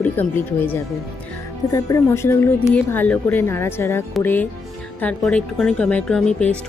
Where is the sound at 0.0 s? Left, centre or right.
Centre.